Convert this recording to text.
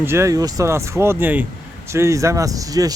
Będzie już coraz chłodniej, czyli zamiast 30.